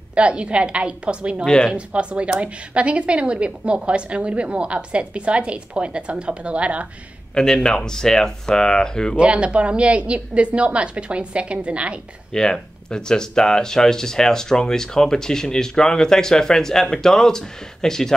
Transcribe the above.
You could have 8, possibly 9 teams possibly going. But I think it's been a little bit more close and a little bit more upsets besides East Point that's on top of the ladder. And then Melton South, who... Well, down the bottom, yeah, there's not much between second and eighth. Yeah, it just shows just how strong this competition is growing. Well, thanks to our friends at McDonald's. Thanks to